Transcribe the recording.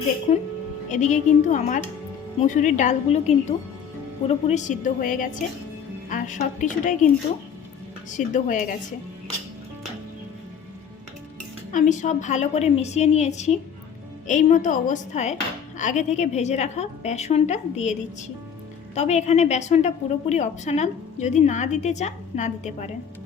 দেখুন, এদিকে কিন্তু আমার মুসুরির ডালগুলো কিন্তু পুরোপুরি সিদ্ধ হয়ে গেছে আর সব কিছুটাই কিন্তু সিদ্ধ হয়ে গেছে। আমি সব ভালো করে মিশিয়ে নিয়েছি। এই মতো অবস্থায় আগে থেকে ভেজে রাখা বেসনটা দিয়ে দিচ্ছি। তবে এখানে বেসনটা পুরোপুরি অপশানাল, যদি না দিতে চান না দিতে পারেন।